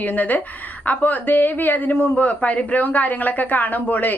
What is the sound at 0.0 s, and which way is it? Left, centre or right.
Speech, left.